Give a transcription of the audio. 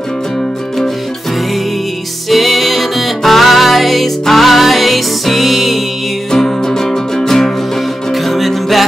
Face in eyes, I see you coming back.